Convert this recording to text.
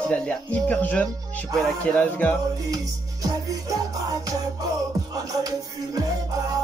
Il a l'air hyper jeune. Je sais pas il a quel âge, gars.